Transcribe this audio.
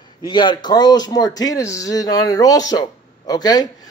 You got Carlos Martinez is in on it also, okay?